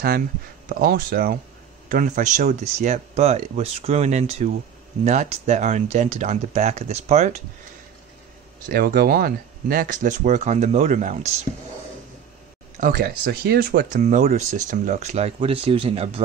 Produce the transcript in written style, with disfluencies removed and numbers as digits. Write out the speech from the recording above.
Time, but also, don't know if I showed this yet, but we're screwing into nuts that are indented on the back of this part. So it will go on. Next, let's work on the motor mounts. Okay, so here's what the motor system looks like. We're just using a